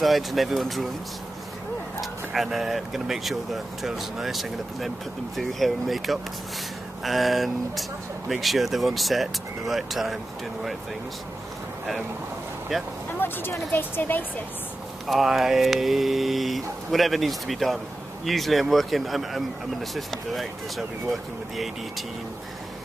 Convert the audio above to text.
Sides in everyone's rooms, and I'm going to make sure the trailers are nice. I'm going to then put them through hair and makeup and make sure they're on set at the right time, doing the right things. Yeah. And what do you do on a day-to-day basis? Whatever needs to be done. Usually I'm an assistant director, so I'll be working with the AD team.